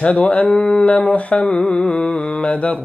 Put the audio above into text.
أشهد أن محمدا.